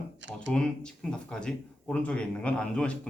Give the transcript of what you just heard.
좋은 식품 5가지, 오른쪽에 있는 건 안 좋은 식품.